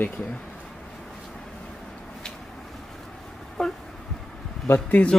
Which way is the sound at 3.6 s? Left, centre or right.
Centre.